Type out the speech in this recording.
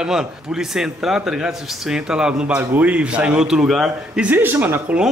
Mano, polícia entrar, tá ligado? Você entra lá no bagulho e sai em outro lugar. Existe, mano, na Colômbia.